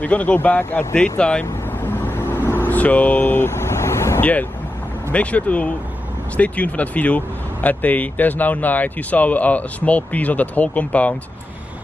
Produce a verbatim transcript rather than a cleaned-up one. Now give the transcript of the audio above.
We're gonna go back at daytime. So yeah, make sure to stay tuned for that video at day. There's now night. You saw a, a small piece of that whole compound.